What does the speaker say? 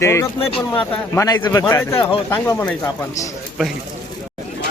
ते नाही, पण मग आता म्हणायचं फक्त. म्हणायचं, हो, चांगलं म्हणायचं आपण.